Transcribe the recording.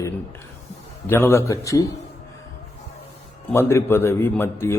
ஜனதா கட்சி மந்திரி பதவி மத்தியில்.